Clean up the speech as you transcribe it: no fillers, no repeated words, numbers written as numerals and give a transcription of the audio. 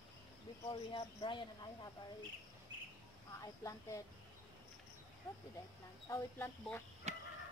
Before we have, Brian and I have already, I planted, what did I plant? Oh, we plant both.